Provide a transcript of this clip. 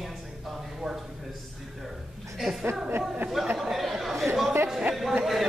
Hands on the awards because they're. It's their awards. Well, okay, well,